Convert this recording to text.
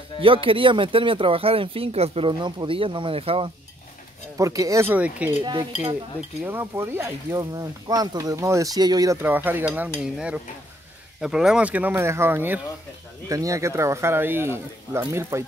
Yo quería meterme a trabajar en fincas, pero no podía, no me dejaban. Porque eso de que yo no podía, ay Dios mío, cuánto no decía yo ir a trabajar y ganar mi dinero. El problema es que no me dejaban ir. Tenía que trabajar ahí la milpa y